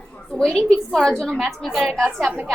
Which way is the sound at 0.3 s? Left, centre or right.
Centre.